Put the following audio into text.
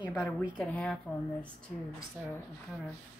About a week and a half on this too, so I'm kind of